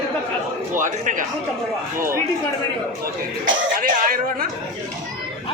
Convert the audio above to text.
ஓ, அதுக்கு தான். 150 ரூபா. ஓ. கிரெடிட் கார்டு மாதிரி வரும். ஓகே. அதே 1000 ரூபாண்ணா?